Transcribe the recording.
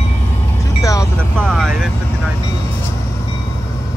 2005 F59B.